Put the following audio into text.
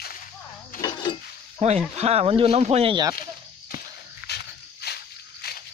ห้อยผ้ามันอยู่น้ำพ่อใหญ่หยัด